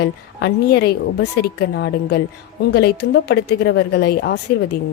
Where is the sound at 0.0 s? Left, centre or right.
Left.